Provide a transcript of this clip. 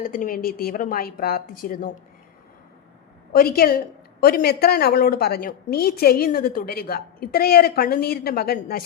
വേണ്ടി തീവ്രമായി പ്രാർത്ഥിച്ചിരുന്നു. ഒരിക്കൽ ഒരു മെത്രാൻ അവളോട് പറഞ്ഞു, നീ ചെയ്യുന്നത് തുടരുക. ഇത്രയേറെ കണ്ണുനീരിന്റെ മകൻ.